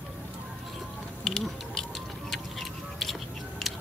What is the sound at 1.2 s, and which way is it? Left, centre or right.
Music, centre.